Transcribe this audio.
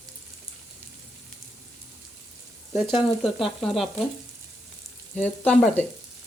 त्याच्यानंतर टाकणार आपण हे टमाटे.